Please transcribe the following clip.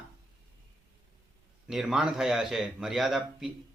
નિર્માણ થયા છે. મર્યાદા.